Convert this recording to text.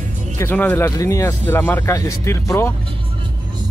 Que es una de las líneas de la marca Steel Pro.